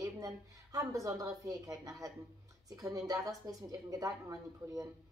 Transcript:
Überlebenden haben besondere Fähigkeiten erhalten. Sie können den Dataspace mit ihren Gedanken manipulieren.